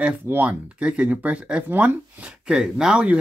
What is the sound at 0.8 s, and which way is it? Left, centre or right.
Speech, centre.